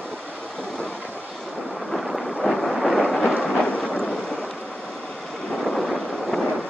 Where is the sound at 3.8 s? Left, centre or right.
Centre.